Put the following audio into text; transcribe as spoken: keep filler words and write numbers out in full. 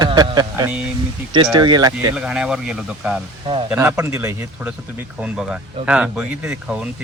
आणि मी ती टेस्ट वगैरे लागते. तेल घाण्यावर गेलो होतो काल, त्यांना पण दिलं, हे थोडस तुम्ही खाऊन बघा. हा. ते बघितले ते खाऊन.